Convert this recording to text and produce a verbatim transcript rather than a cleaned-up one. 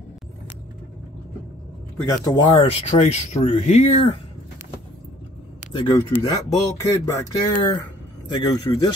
We got the wires traced through here. They go through that bulkhead back there. They go through this.